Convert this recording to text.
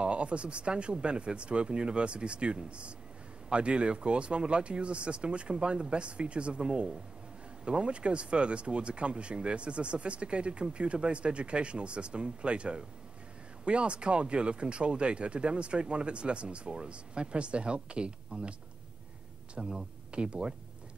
Offer substantial benefits to Open University students. Ideally, of course, one would like to use a system which combined the best features of them all. The one which goes furthest towards accomplishing this is a sophisticated computer-based educational system, Plato. We asked Carl Gill of Control Data to demonstrate one of its lessons for us. If I press the help key on the terminal keyboard,